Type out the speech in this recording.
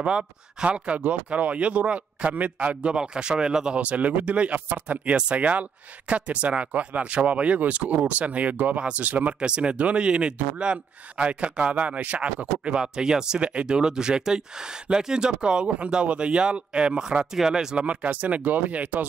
Al-Shabaab, halka goob kale oo iyaduna ka mid ah gobolka Shabeellada Hoose lagu dilay 49 ka tirsanaa kooxda Al-Shabaab, iyagoo isku urursanhaya goobahaas, islamarkaasina doonaya inay duulaan ay ka qaadaan, ay shacabka ku dhibaateeyaan, sida ay dowladdu sheegtay. Laakiin jabka oo ugu xun, daawadayaal, ee makhraatiga leh, islamarkaasina goobihii ay toos.